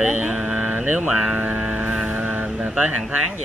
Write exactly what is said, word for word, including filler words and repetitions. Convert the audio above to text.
À, nếu mà tới hàng tháng.